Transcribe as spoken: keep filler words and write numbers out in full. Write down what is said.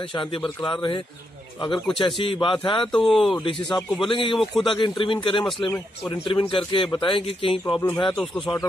शांति बरकरार रहे। अगर कुछ ऐसी बात है तो वो डीसी साहब को बोलेंगे कि वो खुद आके इंटरवीन करें मसले में और इंटरवीन करके बताएं कि कहीं प्रॉब्लम है तो उसको सॉर्ट।